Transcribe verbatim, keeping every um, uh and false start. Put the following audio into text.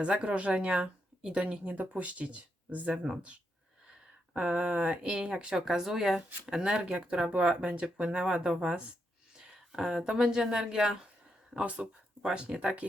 Zagrożenia i do nich nie dopuścić z zewnątrz. I jak się okazuje, energia, która była, będzie płynęła do Was, to będzie energia osób właśnie takich,